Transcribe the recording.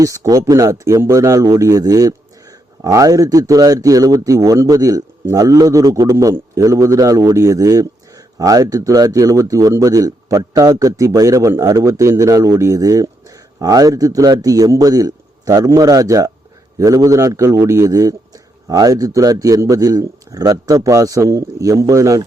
கோபிநாத் 80 நாள் ஓடியது. 1979இல் நல்லதொரு குடும்பம் 70 நாள் ஓடியது. 1979இல் பட்டாக்கத்தி பைரவன் 65 நாள் ஓடியது. 1980இல் தர்மராஜா 70 நாட்கள் ஓடியது. 1980இல் இரத்த பாசம் 80 நாட்கள்.